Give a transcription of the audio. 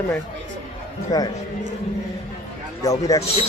ไหม ใช่ เดี๋ยวพี่แดก